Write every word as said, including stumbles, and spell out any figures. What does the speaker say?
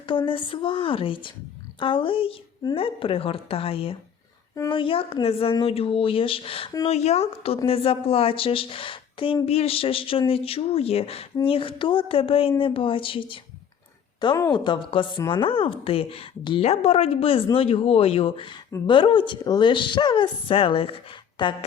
Ніхто не сварить, але й не пригортає. Ну як не занудьгуєш, ну як тут не заплачеш, тим більше, що не чує, ніхто тебе й не бачить. Тому то в космонавти для боротьби з нудьгою беруть лише веселих. Так.